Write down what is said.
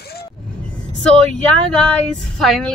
So yeah guys, final.